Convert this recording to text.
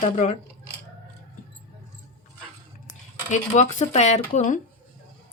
Broad एक box तयार करून.